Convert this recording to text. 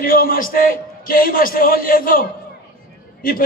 Και είμαστε όλοι εδώ.